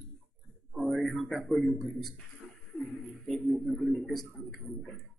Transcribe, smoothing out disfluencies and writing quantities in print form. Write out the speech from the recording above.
और यहाँ पे आपको यूबंटू एक यूबंटू लेटेस्ट दिखाऊंगा।